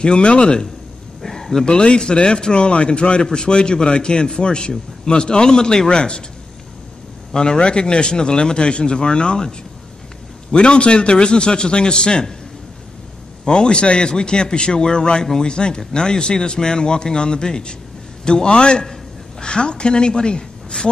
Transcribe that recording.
Humility, the belief that after all I can try to persuade you but I can't force you, must ultimately rest on a recognition of the limitations of our knowledge. We don't say that there isn't such a thing as sin. All we say is we can't be sure we're right when we think it. Now you see this man walking on the beach. How can anybody force